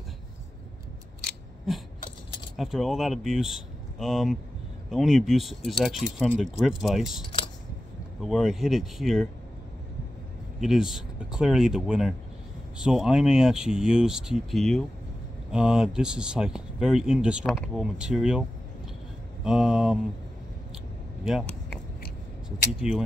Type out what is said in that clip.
After all that abuse, the only abuse is actually from the grip vise, but where I hit it here, it is clearly the winner. So I may actually use TPU. This is like very indestructible material. Yeah, so TPU.